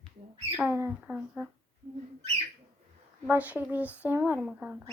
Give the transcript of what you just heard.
Aynen kanka. Başka bir isteğin var mı kanka?